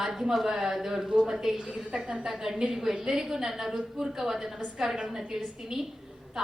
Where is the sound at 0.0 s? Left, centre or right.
Centre.